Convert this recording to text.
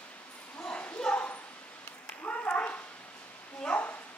Come on, heel. Come on, Fry. Heel.